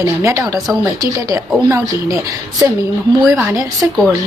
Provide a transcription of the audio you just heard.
နဲ့မျက်တောင်တဆုံးမဲ့ကြည့်တတ်တဲ့ဦးနှောက်တွေနဲ့စစ်မီမမွေးပါနဲ့စစ်ကို။